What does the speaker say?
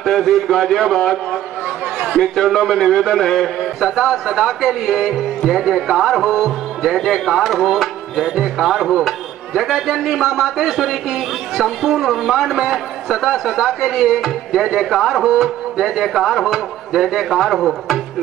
तहसील गाजियाबाद के चरणों में निवेदन है। सदा सदा के लिए जय जयकार हो, जय जयकार हो, जय जयकार हो। जगत जननी माँ मातेश्वरी की संपूर्ण ब्रह्मांड में सदा सदा के लिए जय जयकार हो, जय जयकार हो, जय जयकार हो।